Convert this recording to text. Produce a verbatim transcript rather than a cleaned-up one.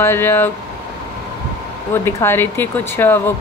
और वो दिखा रही थी कुछ वो।